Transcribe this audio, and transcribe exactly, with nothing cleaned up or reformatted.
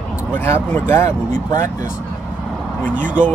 What happened with that, when we practiced, when you go